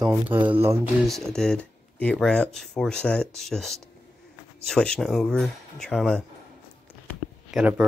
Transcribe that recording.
On to lunges, I did 8 reps, 4 sets, just switching it over, trying to get a burn.